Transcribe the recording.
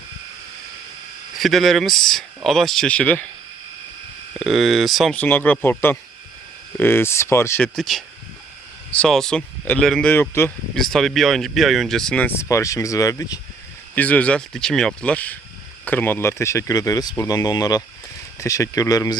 Fidelerimiz adaş çeşidi. Samsun Agropark'tan sipariş ettik. Sağ olsun ellerinde yoktu. Biz tabii bir ay öncesinden siparişimizi verdik. Bize özel dikim yaptılar. Kırmadılar. Teşekkür ederiz. Buradan da onlara teşekkürlerimizi.